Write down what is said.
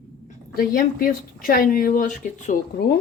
Даємо пів чайної ложки цукру.